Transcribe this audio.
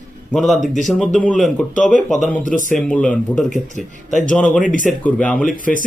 গণতান্ত্রিক দেশের মধ্যে মূল্যায়ন করতে হবে, প্রধানমন্ত্রীর সেম মূল্যায়ন ভোটের ক্ষেত্রে। তাই জনগণই ডিসাইড করবে আওয়ামী লীগ।